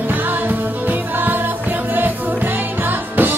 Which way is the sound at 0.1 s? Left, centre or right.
Right.